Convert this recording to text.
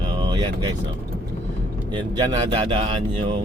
Oh, yan guys, oh. Yan, dyan nadadaan yung